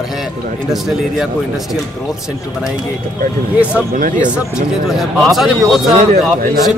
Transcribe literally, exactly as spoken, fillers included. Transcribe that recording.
है, industrial area को industrial growth centre बनाएंगे। ये सब ये सब चीज़ें जो है बहुत सारे बहुत सारे।